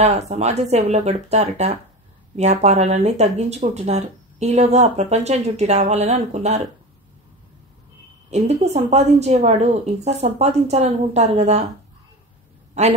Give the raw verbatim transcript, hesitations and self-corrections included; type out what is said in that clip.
సమాజ సేవలో గడుపుతారట. వ్యాపారాలన్నీ తగ్గించుకుంటున్నారు. ఈలోగా ప్రపంచం చుట్టి రావాలని అనుకున్నారు. ఎందుకు సంపాదించేవాడు ఇంకా సంపాదించాలనుకుంటారు కదా. ఆయన.